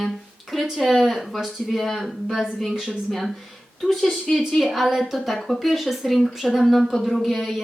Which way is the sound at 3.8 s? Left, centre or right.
Centre.